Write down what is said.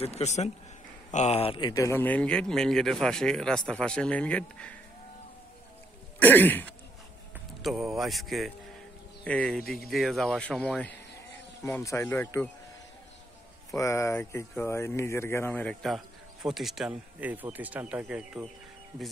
করছেন। আর এটা হলো main gate, main গেটের পাশে, রাস্তার পাশে মেইন গেট। তো আজকে এই দিক দিয়ে যাওয়ার সময় মন চাইলো একটু কি কয় নিজের গ্রামের একটা প্রতিষ্ঠান, এই প্রতিষ্ঠানটাকে একটু।